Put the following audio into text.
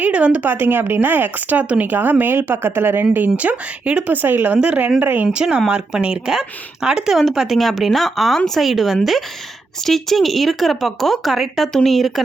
Side வந்து பார்த்திங்க அப்படின்னா எக்ஸ்ட்ரா துணிக்காக மேல் பக்கத்தில் 2 இன்ச்சும் இடுப்பு சைடில் வந்து 2.5 இன்ச்சும் நான் மார்க் பண்ணியிருக்கேன். அடுத்து வந்து பார்த்திங்க அப்படின்னா ஆர்ம் சைடு வந்து ஸ்டிச்சிங் இருக்கிற பக்கம் கரெக்டாக துணி இருக்கிற.